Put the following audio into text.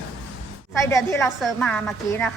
ไส้เดือนที่เราซื้อมาเมื่อกี้นะคะ